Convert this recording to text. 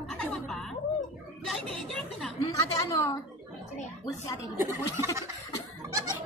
Ano pa? Hindi, na. Ate ano? Sino yan? Ulit si ate.